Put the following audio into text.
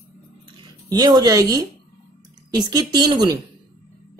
ये हो जाएगी इसकी 3 गुनी।